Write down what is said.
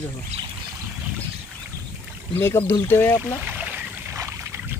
Makeup धुलते हुए अपना।